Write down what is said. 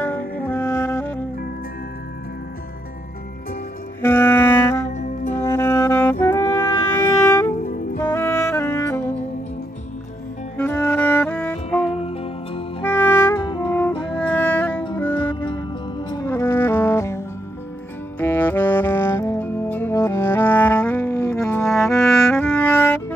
(no speech)